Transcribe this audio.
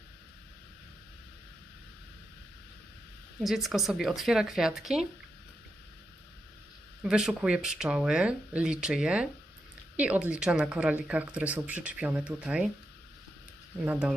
Dziecko sobie otwiera kwiatki, wyszukuje pszczoły, liczy je i odlicza na koralikach, które są przyczepione tutaj na dole.